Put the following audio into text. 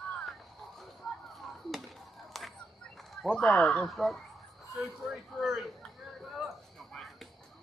One ball, one strike. 2-3-3.